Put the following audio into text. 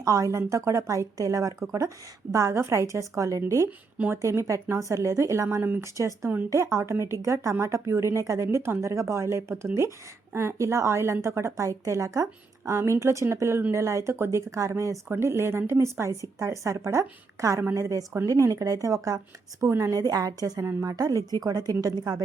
Oil అంతా కూడా పైకి తేలే వరకు కూడా బాగా ఫ్రై చేసుకోవాలండి. మూత ఏమీ పెట్టనవసరం లేదు. ఇలా మనం మిక్స్ చేస్తూ ఉంటే ఆటోమేటిక్గా టమాటా ప్యూరీనే కదండి, తొందరగా బాయిల్ అయిపోతుంది. ఇలా ఆయిల్ అంతా కూడా పైకి తేలాక మీ ఇంట్లో చిన్నపిల్లలు ఉండేలా అయితే కొద్దిగా కారమే వేసుకోండి, లేదంటే మీ స్పైసీకి సరిపడా కారం అనేది వేసుకోండి. నేను ఇక్కడైతే ఒక స్పూన్ అనేది యాడ్ చేశాను అనమాట. లిత్వి కూడా తింటుంది కాబట్టి.